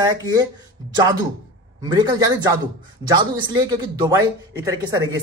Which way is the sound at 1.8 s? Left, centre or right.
Centre.